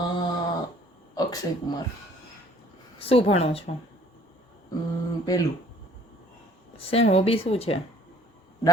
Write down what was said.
અક્ષય કુમાર. શું ભણો છો? પેલું. સેમ હોબી શું છે?